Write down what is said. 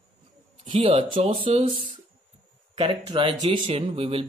Here, Chaucer's characterization we will